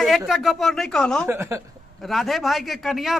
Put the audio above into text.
एकटा गप और नहीं कहलहुँ, राधे भाई के कनिया।